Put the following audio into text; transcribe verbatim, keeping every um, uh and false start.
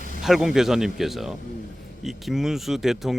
팔공 대사님께서 이 김문수 대통령.